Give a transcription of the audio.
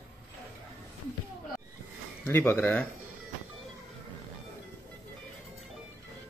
எப்படி பார்க்குற?